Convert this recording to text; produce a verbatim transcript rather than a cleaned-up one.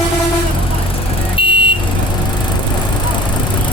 (no speech)